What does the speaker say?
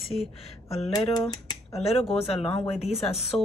See, a little goes a long way. These are so